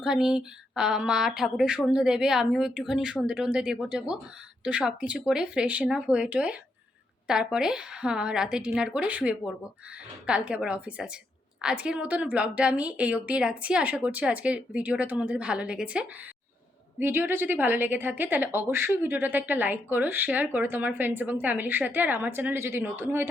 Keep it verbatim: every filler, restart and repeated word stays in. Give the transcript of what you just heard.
একটুখানি মা ঠাকুরের সন্ধে দেবে, আমিও একটুখানি সন্ধে টন্ধে দেবো টেবো। তো সব কিছু করে ফ্রেশ এনাফ হয়ে টয়ে তারপরে রাতে ডিনার করে শুয়ে পড়বো। কালকে আবার অফিস আছে। আজকের মতন ব্লগটা আমি এই অবধিই রাখছি। আশা করছি আজকের ভিডিওটা তোমাদের ভালো লেগেছে। ভিডিওটা যদি ভালো লেগে থাকে তাহলে অবশ্যই ভিডিওটাতে একটা লাইক করো, শেয়ার করো তোমার ফ্রেন্ডস এবং ফ্যামিলির সাথে। আর আমার চ্যানেলে যদি নতুন হয়ে